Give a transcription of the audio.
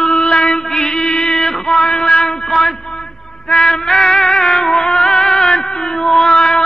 الذي خلق السماوات.